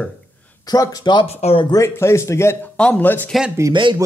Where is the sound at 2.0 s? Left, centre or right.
Left.